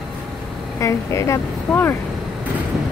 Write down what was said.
And hear that before.